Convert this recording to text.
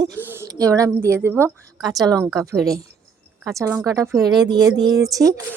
এবার আমি দিয়ে দেবো কাঁচা লঙ্কা ফেড়ে। কাঁচা লঙ্কাটা ফেড়ে দিয়ে দিয়েছি।